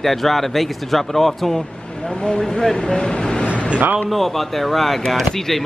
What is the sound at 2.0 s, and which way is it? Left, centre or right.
Speech, centre.